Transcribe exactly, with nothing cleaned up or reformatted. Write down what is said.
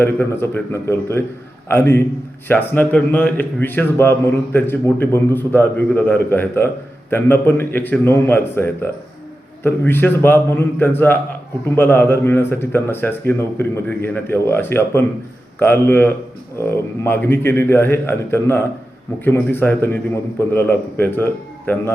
करण्याचा प्रयत्न करतोय आणि शासनाकडनं एक विशेष बाब म्हणून त्यांचे मोठे बंधूसुद्धा अभियोग्यताधारक आहेत, त्यांना पण एकशे नऊ मार्क्स आहेत. तर विशेष बाब म्हणून त्यांचा कुटुंबाला आधार मिळण्यासाठी त्यांना शासकीय नोकरीमध्ये घेण्यात यावं अशी आपण काल अ, मागणी केलेली आहे आणि त्यांना मुख्यमंत्री सहायता निधीमधून पंधरा लाख रुपयाचं त्यांना.